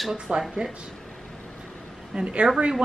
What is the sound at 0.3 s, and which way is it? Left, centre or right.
Speech, centre.